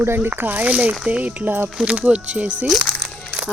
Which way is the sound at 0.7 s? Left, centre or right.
Right.